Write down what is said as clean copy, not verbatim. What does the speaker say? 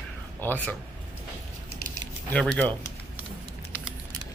Awesome. There we go.